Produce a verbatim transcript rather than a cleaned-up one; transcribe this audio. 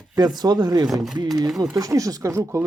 п'ятсот гривень. Бі- Ну, точніше скажу, коли.